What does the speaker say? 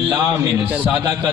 من صدقۃ۔